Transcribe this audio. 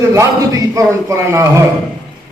রাজনীতিকরণ করা না হয়।